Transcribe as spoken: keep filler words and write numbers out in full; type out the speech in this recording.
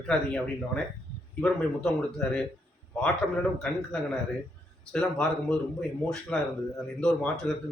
விட்டுறாதீங்க அப்படின்னோடனே இவரும் போய் முத்தம் கொடுத்தாரு. வாட்டர்மெலனும் கண் கலங்கினார். ஸோ இதெல்லாம் பார்க்கும்போது ரொம்ப எமோஷ்னலாக இருந்தது. அதில் எந்த ஒரு மாற்று கருத்தும்.